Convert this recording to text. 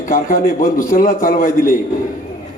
कारखाने बंद दुसऱ्याला चालवाय दिले.